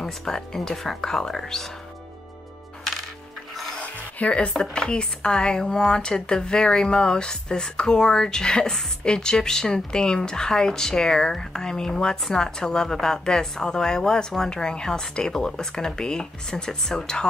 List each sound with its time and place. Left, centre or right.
0.2 s speech: centre
3.8 s music: left
4.6 s speech: centre